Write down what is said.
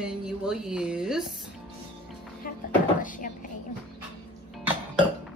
And you will use half a cup of champagne.